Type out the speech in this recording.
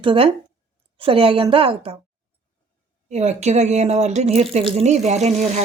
ಸರಿಯಾಗಿ ಅಂದ ಆಗ್ತಾವೆ. ಇವು ಅಕ್ಕಿದಾಗ ಏನವಲ್ರಿ, ನೀರು ತೆಗ್ದೀನಿ, ಬೇರೆ ನೀರು.